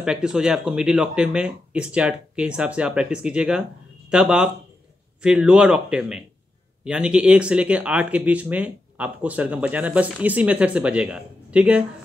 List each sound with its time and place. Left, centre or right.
0.0 s speech: centre